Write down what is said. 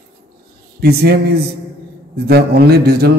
PCM is the only digital.